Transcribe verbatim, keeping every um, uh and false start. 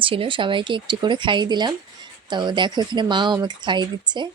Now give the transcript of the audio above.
ছিল, সবাইকে একটু করে খাইয়ে দিলাম। তো দেখো এখানে মাও আমাকে খাইয়ে দিচ্ছে।